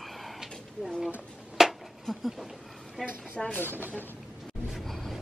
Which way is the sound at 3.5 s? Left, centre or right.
Left.